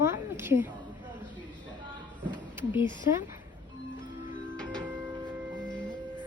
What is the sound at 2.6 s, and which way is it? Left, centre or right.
Speech, centre.